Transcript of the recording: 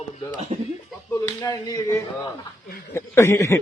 ပှၤသိၣ်လၢနၤန့ၣ်ဂ့ၤ.